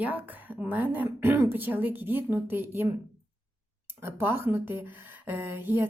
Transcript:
Як у мене почали квітнути і пахнути.